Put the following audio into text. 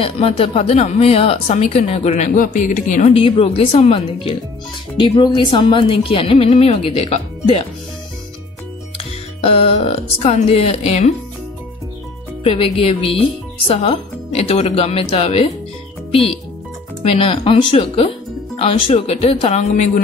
මත පදනම්ව එයා සමීකරණයක් ගොඩනැගුවා. අපි ඒකට කියනවා ඩී බ්‍රෝග්ලි සම්බන්ධය කියලා. ඩී බ්‍රෝග්ලි සම්බන්ධයෙන් කියන්නේ මෙන්න මේ වගේ දෙයක්. ස්කන්ධය M, ප්‍රවේගය V සහ එතකොට ගම්‍යතාවය P වෙන අංශුවකට තරංගමය ගුණ.